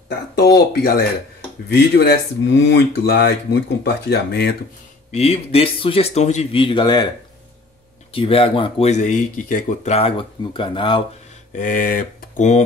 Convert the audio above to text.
Tá top, galera. Vídeo merece muito like, muito compartilhamento. E deixe sugestões de vídeo, galera. Se tiver alguma coisa aí que quer que eu traga aqui no canal,